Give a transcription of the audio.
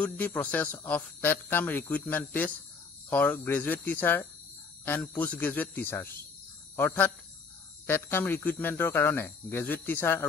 The process of TET cum recruitment test for graduate teacher and post graduate teachers. অৰ্থাৎ TET কাম ৰিক্ৰুইটমেণ্টৰ কাৰণে graduate teacher আৰু